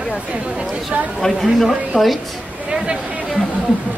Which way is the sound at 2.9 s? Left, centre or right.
Right.